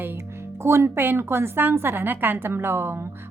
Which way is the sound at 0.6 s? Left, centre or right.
Right.